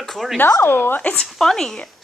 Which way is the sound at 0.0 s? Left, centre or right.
Centre.